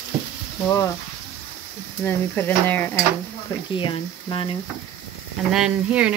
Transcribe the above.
Whoa. And then we put it in there and put ghee on, manu. And then here